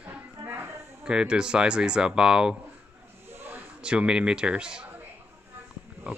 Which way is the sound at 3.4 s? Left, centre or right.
Right.